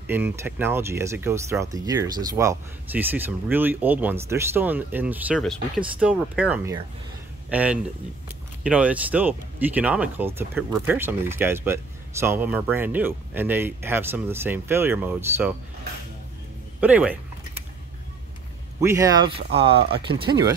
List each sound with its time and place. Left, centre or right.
0.1 s speech: centre
16.8 s speech: centre
18.8 s speech: centre